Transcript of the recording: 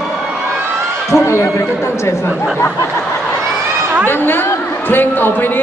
พูดอะไรไปก็ตั้งใจฟัง ดังนั้นเพลงต่อไปนี้